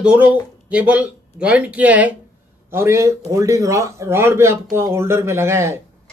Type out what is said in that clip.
दोनों cable joint किया है और ये होल्डिंग रॉड भी आपको होल्डर में लगाया है।